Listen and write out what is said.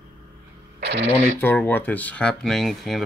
To monitor what is happening in the